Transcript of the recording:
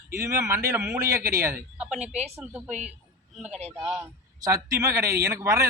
இதுவுமே மண்டையில மூளையே கிடையாது. அப்ப நீ பேசுனது போய் உண்மை கிடையாதா? சத்தியமா கிடையாது. எனக்கு வர.